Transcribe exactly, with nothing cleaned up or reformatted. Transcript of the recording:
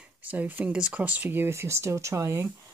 So fingers crossed for you if you're still trying.